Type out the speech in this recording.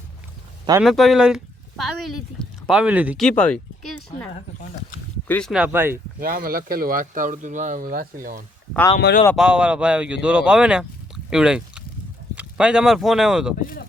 તાર નથી પાવી લાવી? પાવી લીધી. પાવી લીધી. કી પાવી? કૃષ્ણા. કૃષ્ણા ભાઈ. આમાં લખેલું વાંચતા આવડતું તો વાંચી લેવાનું. આ અમારે ઓલા પાવા વાળા ભાઈ આવી ગયો, દોરો પાવે ને એવડે. ભાઈ, તમારો ફોન આવ્યો હતો.